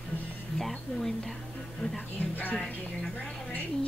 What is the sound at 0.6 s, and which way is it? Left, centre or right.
Speech, centre.